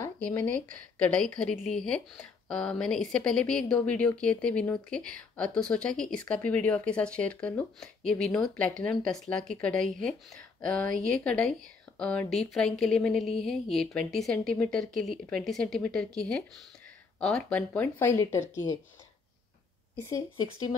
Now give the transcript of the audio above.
ये मैंने एक कढ़ाई खरीद ली है। मैंने इससे पहले भी एक दो वीडियो किए थे विनोद के, तो सोचा कि इसका भी वीडियो आपके साथ शेयर कर लूँ। ये विनोद प्लेटिनम टसला की कढ़ाई है। ये कढ़ाई डीप फ्राइंग के लिए मैंने ली है। ये 20 सेंटीमीटर के लिए 20 सेंटीमीटर की है और 1.5 लीटर की है। इसे 60